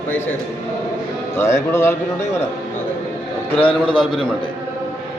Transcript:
പ്രേക്ഷകർ. അയാൾക്കൂടെ താല്പര്യം ഉണ്ടെങ്കിൽ വരാം. പൃഥ്വിരാജിനും കൂടെ താല്പര്യം വേണ്ടേ?